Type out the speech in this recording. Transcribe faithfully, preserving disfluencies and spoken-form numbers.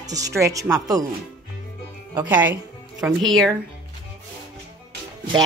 To stretch my food. Okay, from here back.